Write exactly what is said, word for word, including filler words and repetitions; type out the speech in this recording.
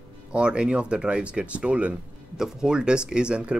or any of the drives get stolen, the whole disk is encrypted.